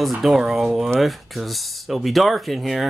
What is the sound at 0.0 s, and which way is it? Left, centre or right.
Speech, centre.